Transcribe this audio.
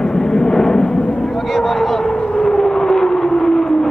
Again, buddy, look.